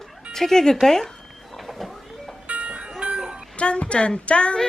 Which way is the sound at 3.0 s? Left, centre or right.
Right.